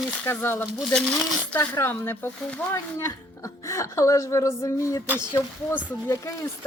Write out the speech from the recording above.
Сказала, буде не інстаграмне пакування, але ж ви розумієте, що посуд, яке.